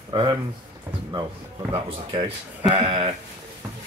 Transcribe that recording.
I didn't know that that was the case.